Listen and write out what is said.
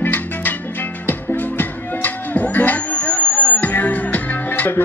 Ukanidanganya.